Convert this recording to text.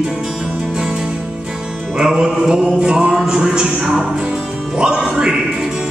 Well, with both arms reaching out, what a greeting.